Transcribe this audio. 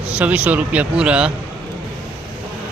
2600 રૂપિયા પૂરા.